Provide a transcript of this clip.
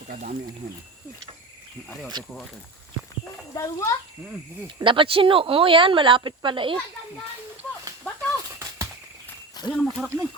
Kadami ang ano. Ari, ote po, ote. Dalawa? Sige. Dapat sino mo yan, malapit pala eh. Dandahan po. Bato! Ayan, masarap na eh.